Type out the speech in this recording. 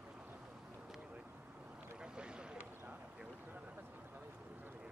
Yeah, we're trying to.